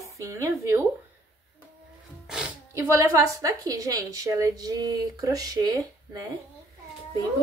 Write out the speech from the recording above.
Fofinha, viu? E vou levar essa daqui, gente. Ela é de crochê, né? Bem